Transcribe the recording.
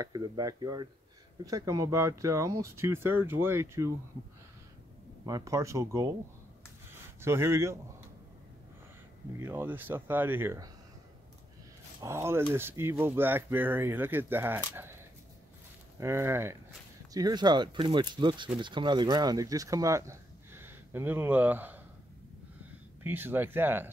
Back to the backyard. Looks like I'm about almost 2/3 way to my partial goal. So here we go. Let me get all this stuff out of here. All of this evil blackberry. Look at that. All right. See, here's how it pretty much looks when it's coming out of the ground. They just come out in little pieces like that.